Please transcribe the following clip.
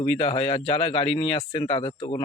সুবিধা হয়। আর যারা গাড়ি নিয়ে আসছেন তাদের তো কোনো।